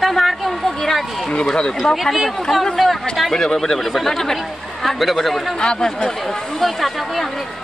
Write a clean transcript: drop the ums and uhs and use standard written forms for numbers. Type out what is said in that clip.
मार के उनको गिरा दिए। उनको बैठा दो। फिर भी उनको हमने हटा बैठो बैठो बैठो बैठो बैठो बैठो। हाँ बस बस। उनको चाचा को ही हमने।